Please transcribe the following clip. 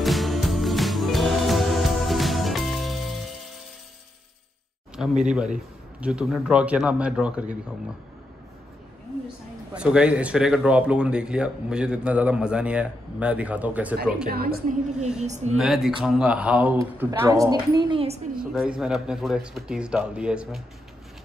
अब मेरी बारी, जो तुमने ड्रॉ किया ना, मैं ड्रॉ करके दिखाऊंगा। सो गाइस, ऐश्वर्या का ड्रॉ आप लोगों ने देख लिया, मुझे तो इतना ज़्यादा मज़ा नहीं आया। मैं दिखाता हूँ कैसे ड्रॉ किया जाता है। नहीं दिखेगी इसलिए। मैं दिखाऊंगा how to draw. दिखनी नहीं है इसमें। सो गाइस, मैंने अपने थोड़े एक्सपर्टीज डाल दिया इसमें।